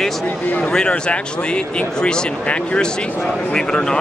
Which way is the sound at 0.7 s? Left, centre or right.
Centre.